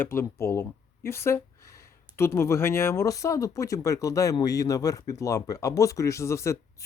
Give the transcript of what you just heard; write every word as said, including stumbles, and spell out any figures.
Теплим полом. І все. Тут ми виганяємо розсаду, потім перекладаємо її наверх під лампи. Або, скоріше за все,